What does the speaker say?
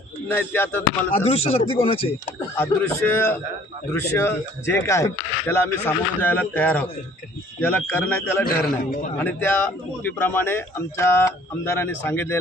नाही, ते आता तुम्हाला अदृश्य शक्ती कोणाची? अदृश्य दृश्य जे काय त्याला आम्ही सामोरं जायला तयार आहोत. ज्याला कर नाही त्याला डर नाही आणि त्या उक्तीप्रमाणे आमच्या आमदारांनी सांगितलेलं.